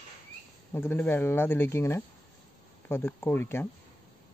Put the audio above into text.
നമുക്കിതിന്റെ വെള്ളം അതിലേക്ക് ഇങ്ങനെ പതുക്കെ ഒഴിക്കാം.